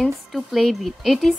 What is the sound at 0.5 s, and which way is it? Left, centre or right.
Speech, centre.